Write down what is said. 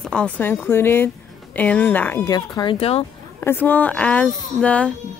Also included in that gift card deal, as well as the